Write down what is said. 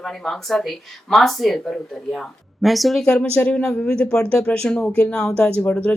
કરવાની માંગ સાથે માસ સીએલ પર ઉતર્યા. મહેસૂલી કર્મચારીઓના વિવિધ પડતર પ્રશ્નોનો ઉકેલ ન આવતા આજે વડોદરા.